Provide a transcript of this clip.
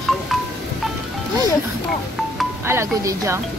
Ah, la go déjà.